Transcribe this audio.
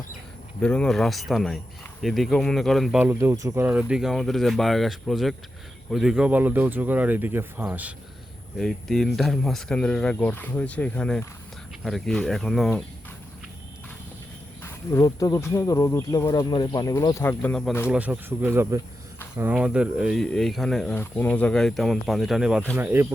বেরোনোর রাস্তা নাই। এদিকেও মনে করেন বালু দিয়ে উঁচু করার, ওদিকে আমাদের যে বায়োগ্যাস প্রজেক্ট ওইদিকেও বালু দিয়ে উঁচু করার, এদিকে ফাঁস। এই তিনটার মাঝখানের একটা গর্ত হয়েছে এখানে আর কি। এখনও রোদ তো উঠে না, তো রোদ উঠলে পরে আপনার এই পানিগুলোও থাকবে না, পানিগুলো সব শুকিয়ে যাবে। কারণ আমাদের এইখানে কোনো জায়গায় তেমন পানি টানি বাঁধে না। এই।